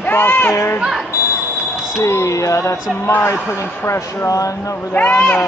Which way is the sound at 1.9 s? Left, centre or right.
Left.